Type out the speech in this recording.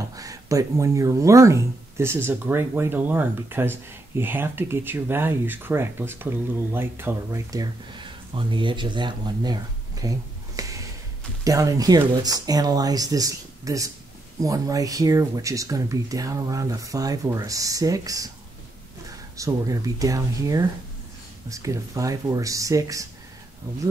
But when you're learning, this is a great way to learn because you have to get your values correct. Let's put a little light color right there on the edge of that one there, okay? Down in here, let's analyze this one right here, which is going to be down around a 5 or a 6. So we're going to be down here. Let's get a 5 or a 6. A little.